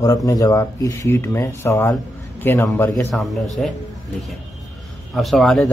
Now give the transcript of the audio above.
और अपने जवाब की शीट में सवाल के नंबर के सामने उसे लिखें। अब सवाल।